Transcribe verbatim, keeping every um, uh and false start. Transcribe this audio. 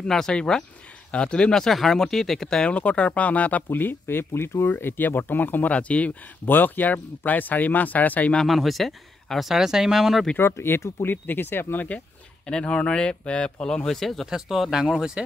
নাৰ্চাৰীৰ পৰা, tulip nursery হাৰমতি, তেওঁলোকৰ তাৰ পৰা অনা এটা পুলি। এই পুলিটোৰ এতিয়া বৰ্তমান সময়ত আজি বয়স ইয়াৰ প্ৰায় চাৰি মাহ, চাৰে চাৰি মাহমান হৈছে। আৰু চাৰে চাৰি মাহমানৰ ভিতৰত এইটো পুলিত দেখিছে আপোনালোকে এনেধৰণেৰে ফলন হৈছে, যথেষ্ট ডাঙৰ হৈছে।